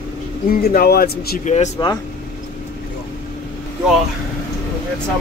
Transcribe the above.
Ungenauer als im GPS war. Ja, und jetzt haben